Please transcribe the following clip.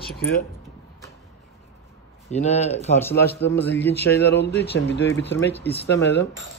Çıkıyor. Yine karşılaştığımız ilginç şeyler olduğu için videoyu bitirmek istemedim.